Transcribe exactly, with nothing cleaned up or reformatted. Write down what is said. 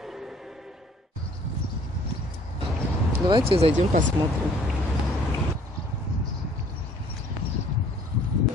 Давайте зайдем посмотрим.